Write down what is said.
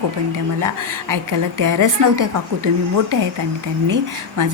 पण त्या मला ऐकायला तयारच नव्हत्या. काकू तुम्ही मोठे आहेत. आणि त्यांनी माझं.